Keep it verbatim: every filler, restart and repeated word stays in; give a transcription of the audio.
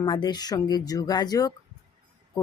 আমাদের সঙ্গে যোগাযোগ।